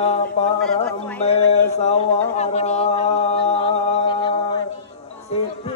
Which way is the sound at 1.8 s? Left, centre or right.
Left.